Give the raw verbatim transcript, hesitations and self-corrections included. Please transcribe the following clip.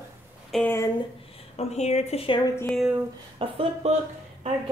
And I'm here to share with you a flip book I